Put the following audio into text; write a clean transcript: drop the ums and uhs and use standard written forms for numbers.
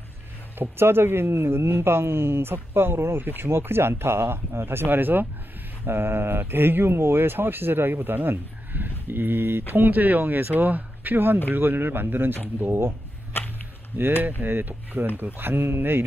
독자적인 은방, 석방으로는 그렇게 규모가 크지 않다. 다시 말해서 대규모의 상업시설이라기보다는 이 통제영에서 필요한 물건을 만드는 정도의 그런 그 관의.